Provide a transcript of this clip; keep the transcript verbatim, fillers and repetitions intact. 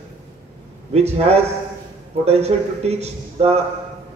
Which has potential to teach the.